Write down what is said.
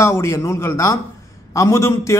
உடைய நூல்கள் தான் அமுதும்.